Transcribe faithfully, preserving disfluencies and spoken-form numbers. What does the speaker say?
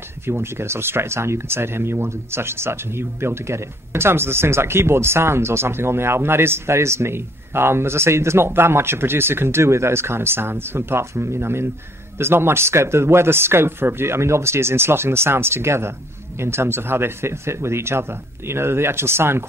If you wanted to get a sort of straight sound, you could say to him you wanted such and such, and he would be able to get it. In terms of the things like keyboard sounds or something on the album, that is that is me. Um, as I say, there's not that much a producer can do with those kind of sounds, apart from, you know, I mean, there's not much scope. The, where the scope for a producer, I mean, obviously is in slotting the sounds together in terms of how they fit, fit with each other. You know, the actual sound